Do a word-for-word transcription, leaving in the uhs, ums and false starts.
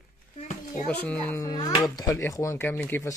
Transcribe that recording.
وباش نوضحوا الاخوان كاملين كيفاش.